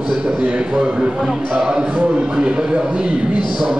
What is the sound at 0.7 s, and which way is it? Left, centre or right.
A man's voice, right.